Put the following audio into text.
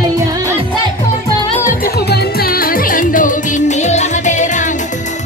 Asai. Kok balabiah bana, tando bini lah berang.